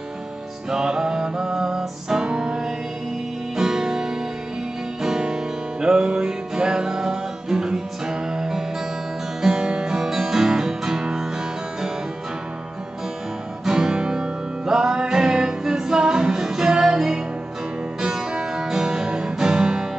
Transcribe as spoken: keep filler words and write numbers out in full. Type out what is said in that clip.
is not on our side. No, you cannot be tired. Life is like a journey.